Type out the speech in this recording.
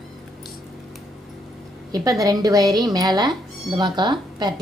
இப்போ இந்த ரெண்டு வயரையும் மேலே இந்த மாக்கா.